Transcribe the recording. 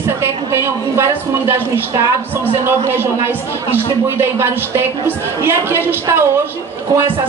Técnica em várias comunidades no estado, são 19 regionais e distribuídas em vários técnicos. E aqui a gente está hoje com essa